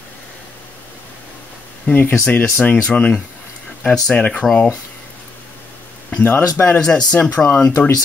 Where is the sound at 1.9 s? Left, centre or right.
Left.